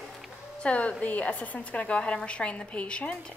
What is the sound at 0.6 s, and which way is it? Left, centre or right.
A woman's voice, centre.